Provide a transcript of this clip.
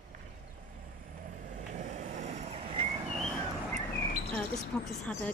This property's had a